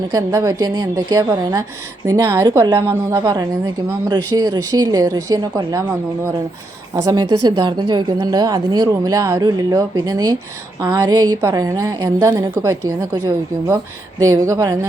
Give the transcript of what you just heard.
നിനക്ക് എന്താ പറ്റിയത്, നീ എന്തൊക്കെയാണ് പറയണേ, നിന്നെ ആര് കൊല്ലാൻ വന്നു എന്നാണ് പറയണതെന്ന് ചോദിക്കുമ്പം ഋഷിയില്ലേ, ഋഷി എന്നെ കൊല്ലാൻ വന്നു എന്ന് പറയണം. ആ സമയത്ത് സിദ്ധാർത്ഥൻ ചോദിക്കുന്നുണ്ട്, അതിന് ഈ റൂമിൽ ആരും ഇല്ലല്ലോ, പിന്നെ നീ ആരെയാണ് ഈ പറയണേ, എന്താ നിനക്ക് പറ്റിയെന്നൊക്കെ ചോദിക്കുമ്പം ദേവിക പറയുന്നത്.